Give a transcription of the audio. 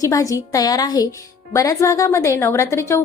भाजी तयार आहे. बऱ्याच भागामध्ये नवरात्रीच्या.